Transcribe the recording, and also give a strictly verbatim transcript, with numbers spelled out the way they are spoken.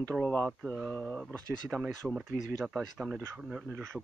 Kontrolovat, prostě jestli tam nejsou mrtví zvířata, jestli tam nedošlo, nedošlo.